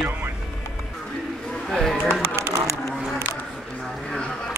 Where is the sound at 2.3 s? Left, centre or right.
Right.